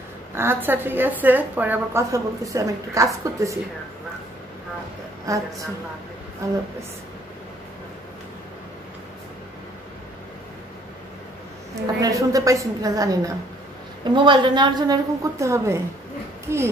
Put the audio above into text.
আচ্ছা ঠিক আছে, পরে আবার কথা বলতেছি, আমি একটু কাজ করতেছি। আচ্ছা, আল্লাহ হাফেজ। আপনারা শুনতে পাইছেন কিনা জানি না, এই মোবাইলটা নেওয়ার জন্য এরকম করতে হবে কি?